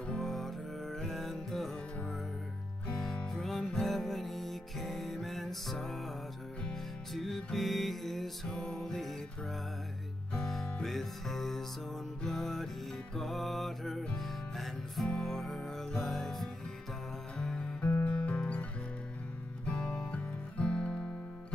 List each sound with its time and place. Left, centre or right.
0.0 s music: centre
2.9 s music: centre
10.3 s music: centre